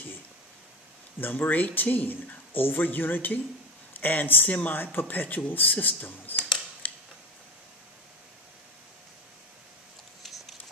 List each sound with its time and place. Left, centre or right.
1.2 s speech: left
6.8 s mechanisms: left